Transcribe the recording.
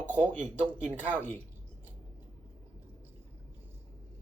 โค้กอีกต้องกินข้าวอีก